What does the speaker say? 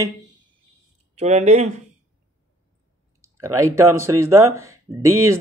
చూడండి, right answer is the D is.